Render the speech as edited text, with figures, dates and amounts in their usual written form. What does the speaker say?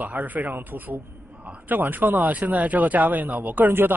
还是非常突出啊。这款车呢，现在这个价位呢，我个人觉得。